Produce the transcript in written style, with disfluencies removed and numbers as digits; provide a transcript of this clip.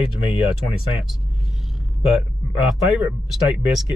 Me 20 cents. But my favorite steak biscuit.